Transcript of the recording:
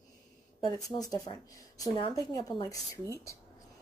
But it smells different. So now I'm picking up on like sweet.